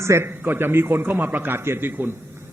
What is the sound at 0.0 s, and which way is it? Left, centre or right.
A man's voice, right.